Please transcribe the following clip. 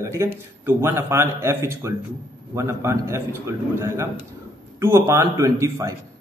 ठीक है। तो 1 upon F equal to, 1 upon F equal to हो जाएगा 2 अपान 25।